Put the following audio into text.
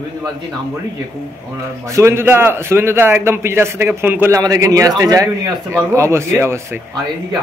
শুভেন্দু বাগচি নাম বলি যে খুব আমরা শুভেন্দুদা একদম পিচ রাস্তা থেকে ফোন করলে আমাদেরকে নিয়ে আসতে যায়। নিয়ে আসতে পারবো। অবশ্যই অবশ্যই। আর এদিকে।